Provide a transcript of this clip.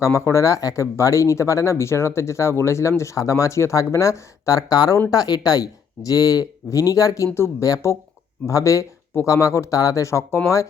পোকামাকড়েরা একেবারেই নিতে পারে না। বিশেষত যেটা বলেছিলাম যে সাদামাছিও থাকবে না, তার কারণটা এটাই যে ভিনিগার কিন্তু ব্যাপকভাবে পোকামাকড় তাড়াতে সক্ষম হয়।